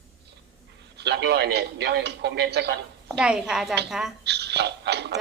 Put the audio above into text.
หลักร้อยนี่ เดี๋ยวให้ผมเฮ็ดซะก่อน ได้ค่ะอาจารย์คะ ครับ ครับ ครับ